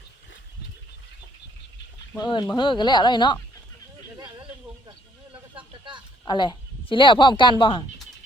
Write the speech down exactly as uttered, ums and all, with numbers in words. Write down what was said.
เมื่อเอิญมาเฮ้อกันแล้วเลยเนาะ อะไรสิแล้วพร้อมกันบ่ฮะ?